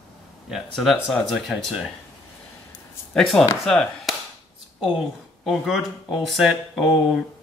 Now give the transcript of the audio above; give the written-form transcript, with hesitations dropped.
Yeah, so that side's okay too. Excellent. So it's all good, all set, all